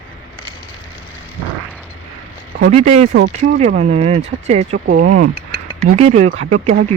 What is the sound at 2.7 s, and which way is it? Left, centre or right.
Speech, right.